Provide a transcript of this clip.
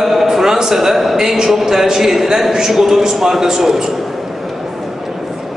Fransa'da en çok tercih edilen küçük otobüs markası oldu.